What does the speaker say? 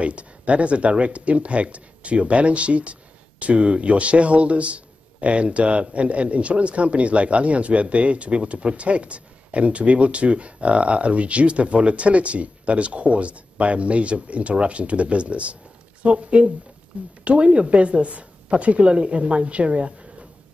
That has a direct impact to your balance sheet, to your shareholders, and insurance companies like Allianz, we are there to be able to protect and to be able to reduce the volatility that is caused by a major interruption to the business. So in doing your business, particularly in Nigeria,